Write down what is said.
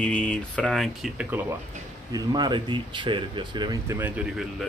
Il Franchi, eccolo qua, il mare di Cervia, sicuramente meglio di quel